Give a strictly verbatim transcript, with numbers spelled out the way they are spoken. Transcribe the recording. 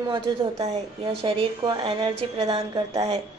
मौजूद होता है। यह शरीर को एनर्जी प्रदान करता है।